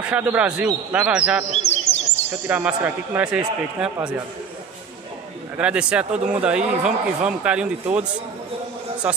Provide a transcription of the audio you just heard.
Chá do Brasil, Lava Jato. Deixa eu tirar a máscara aqui que merece respeito, né, rapaziada? Agradecer a todo mundo aí, vamos que vamos, carinho de todos. Só.